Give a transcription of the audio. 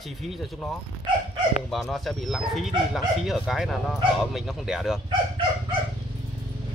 Chi phí cho chúng nó, nhưng mà nó sẽ bị lãng phí đi, lãng phí ở cái là nó ở mình nó không đẻ được.